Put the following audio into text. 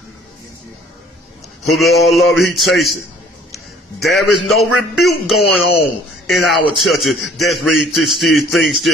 Who the Lord love, he chasten. There is no rebuke going on in our churches. That's where things still.